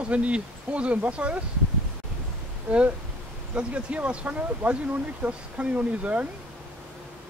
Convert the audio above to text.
Wenn die Hose im Wasser ist. Dass ich jetzt hier was fange, weiß ich noch nicht, das kann ich noch nicht sagen.